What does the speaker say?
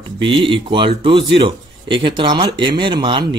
B equal to 0। এক্ষেত্রে আমার M এর মান।